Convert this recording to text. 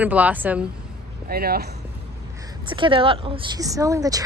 Blossom. I know. It's okay, they're a lot. Oh, she's smelling the tree.